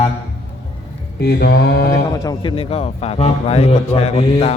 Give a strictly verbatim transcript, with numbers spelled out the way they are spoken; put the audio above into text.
พี่น้อง ท่านที่เข้ามาชมคลิปนี้ก็ฝากกดไลค์กดแชร์กดติดตาม